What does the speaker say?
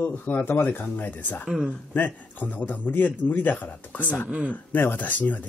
この頭で考えてさ、ね、こんなことは無理だからとかさ、ね、私にはで